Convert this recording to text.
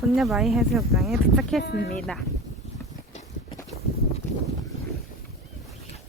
선녀바위 해수욕장에 도착했습니다.